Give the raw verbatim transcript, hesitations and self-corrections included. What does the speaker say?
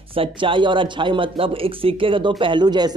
सच्चाई और अच्छाई मतलब एक सिक्के के दो पहलू जैसे।